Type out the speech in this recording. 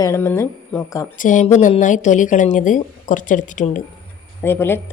വേണമെന്ന് നോക്കാം. ചേമ്പ് നന്നായി തൊലി കളഞ്ഞത് കുറച്ചെടുത്തിട്ടുണ്ട്. അതേപോലെ.